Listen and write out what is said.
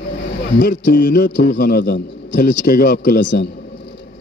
Bir tuyuni tulxonadan tilichkaga olib kelasan.